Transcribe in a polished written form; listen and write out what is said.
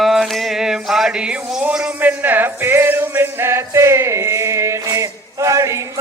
அடி ஊரும் என்ன பேரும் என்ன தேனே அடி.